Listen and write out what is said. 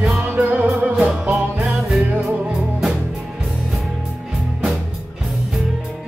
Yonder up on that hill.